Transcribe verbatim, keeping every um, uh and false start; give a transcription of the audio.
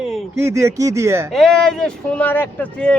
কি দিয়ে কি দিয়ে? এই যে সোনার একটা চেন।